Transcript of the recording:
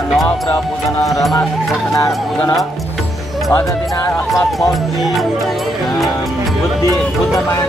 नवग्रह पूजन, रमा सत्यनारायण पूजन, अझ दिना अस्मत् पौत्री बुद्धमाया।